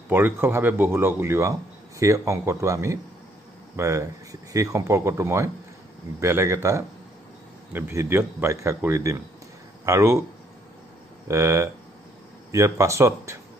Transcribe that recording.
পৰোক্ষভাৱে বহুলক উলিয়াওঁ, সেই অংকটো আমি, সেই সম্পৰ্কটো মই বেলেগ এটা ভিডিঅ'ত ব্যাখ্যা কৰি দিম। আৰু ইয়াৰ পাছত।